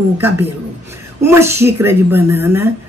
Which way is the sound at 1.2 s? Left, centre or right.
Centre.